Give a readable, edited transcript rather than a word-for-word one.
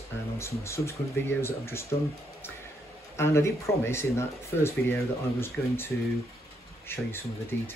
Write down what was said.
and on some of the subsequent videos that I've just done. And I did promise in that first video that I was going to show you some of the details.